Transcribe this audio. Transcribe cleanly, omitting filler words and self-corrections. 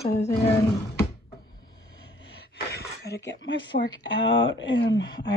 So then I gotta get my fork out, and I